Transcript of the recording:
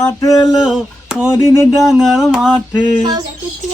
মাঠে লো হরিণ ডাঙ্গার মাঠে।